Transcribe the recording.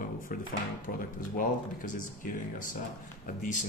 For the final product as well, because it's giving us a decent